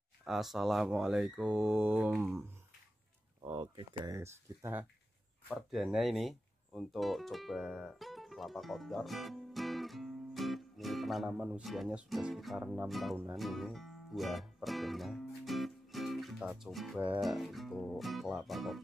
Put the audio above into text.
Assalamualaikum. Oke guys, kita perdana ini untuk coba kelapa kopyor. Ini penanaman usianya sudah sekitar 6 tahunan. Ini buah perdana. Kita coba untuk kelapa.